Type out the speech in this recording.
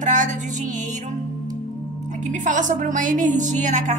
Entrada de dinheiro. Aqui me fala sobre uma energia na carta.